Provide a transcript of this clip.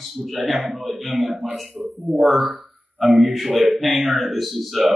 Which I haven't really done that much before. I'm usually a painter. This is a